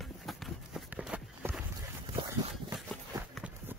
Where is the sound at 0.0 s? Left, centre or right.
Centre.